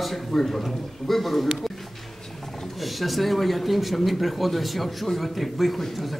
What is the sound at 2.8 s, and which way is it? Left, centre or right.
A man's voice, centre.